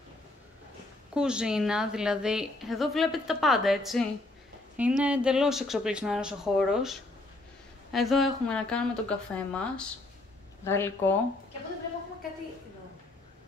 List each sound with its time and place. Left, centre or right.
1.1 s a woman's voice: centre